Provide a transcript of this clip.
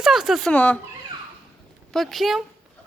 Tahtası mı? Bakayım.